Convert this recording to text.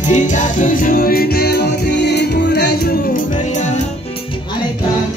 Il y a toujours une mélodie pour les jours meilleurs. À l'école.